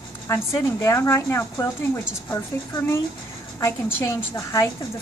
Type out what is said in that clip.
I'm sitting down right now quilting, which is perfect for me. I can change the height of the